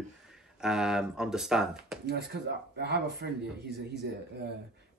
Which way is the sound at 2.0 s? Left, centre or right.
Right.